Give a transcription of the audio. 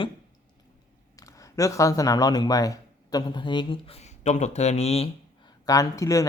เลือกคาสนามเราหนึ่งใบจบ turn นี้ การที่เลือก